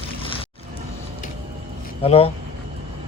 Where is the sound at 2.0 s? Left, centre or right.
Centre.